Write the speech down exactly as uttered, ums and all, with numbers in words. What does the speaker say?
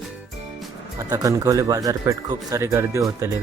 आता कणकवली बाजारपेठ खूप सारी गर्दी होतली.